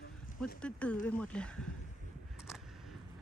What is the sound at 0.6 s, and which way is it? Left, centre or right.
Speech, centre.